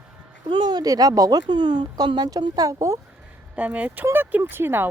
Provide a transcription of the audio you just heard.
끝물이라 먹을 것만 좀 따고, 그다음에 총각김치 나오고.